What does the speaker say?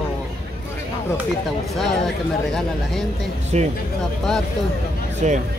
Ropita usada que me regala la gente. Sí. Zapatos. Sí.